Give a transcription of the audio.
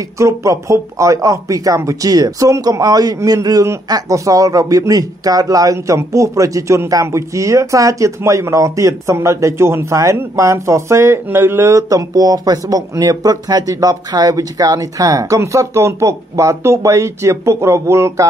គ្រប់ប្រភពឲ្យអស់ពីកម្ពុជា។ សូមកុំឲ្យមានរឿងអកុសលរបៀបនេះកើតឡើងចំពោះប្រជាជនកម្ពុជាសាជាថ្មីម្ដងទៀត។ សម្ដេចតេជោហ៊ុនសែនបានសរសេរនៅលើទំព័រ Facebook នាព្រឹកថ្ងៃទី10ខែវិច្ឆិកានេះថា កំសត់កូនពុក បើទោះបីជាពុករវល់កា